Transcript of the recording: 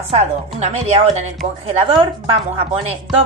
Pasado una media hora en el congelador, vamos a poner dos